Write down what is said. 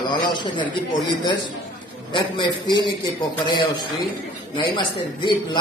Αλλά ως ενεργοί πολίτες έχουμε ευθύνη και υποχρέωση να είμαστε δίπλα.